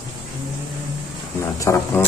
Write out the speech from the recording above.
Nah, cara